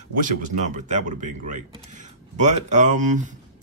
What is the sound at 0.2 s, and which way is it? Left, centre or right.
Speech, right.